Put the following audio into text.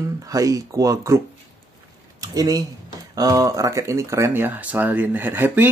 Haikua Group. Ini raket ini keren ya, selain head happy.